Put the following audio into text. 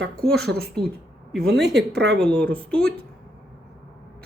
Також ростуть. І вони, як правило, ростуть.